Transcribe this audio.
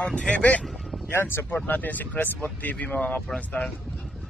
TV. Yan, support natin si Crisbot TV mga ka-Franstar.